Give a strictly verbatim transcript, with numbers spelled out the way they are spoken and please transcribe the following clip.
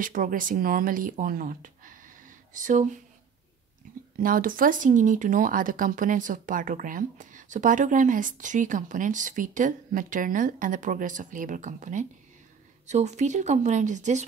Progressing normally or not. So now the first thing you need to know are the components of partogram. So partogram has three components: fetal, maternal, and the progress of labor component. So fetal component is this.